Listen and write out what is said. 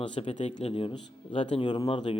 Sepete ekle diyoruz. Zaten yorumlar da.